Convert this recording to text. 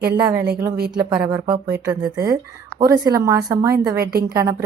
எல்லா வேலைகளும் வீட்டில் பரபரப்பாக போயிட்டு இருந்தது. ஒரு சில மாதமாக இந்த வெட்டிங்க்கான.